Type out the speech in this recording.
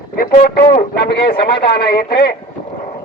Report ನಮಗೆ ಸಮಾಧಾನ ಇದ್ರೆ.